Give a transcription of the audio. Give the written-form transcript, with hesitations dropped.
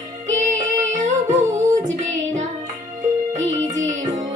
কেউ বুঝবে না কি যে।